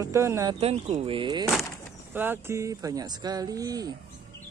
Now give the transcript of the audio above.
Donat dan kue lagi banyak sekali.